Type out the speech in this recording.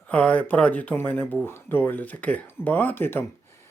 А прадід у мене був доволі таки багатий там.